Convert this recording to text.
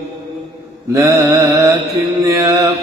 لكن يا.